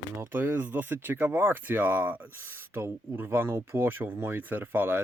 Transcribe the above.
No to jest dosyć ciekawa akcja z tą urwaną płosią w mojej cerfale.